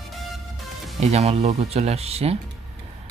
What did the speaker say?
এই যে আমার লোগো চলে আসছে।